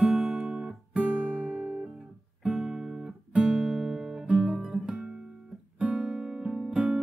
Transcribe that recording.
(no speech)